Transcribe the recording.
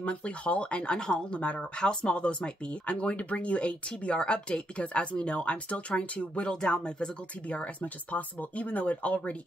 Monthly haul and unhaul, no matter how small those might be. I'm going to bring you a TBR update because, as we know, I'm still trying to whittle down my physical TBR as much as possible, even though it already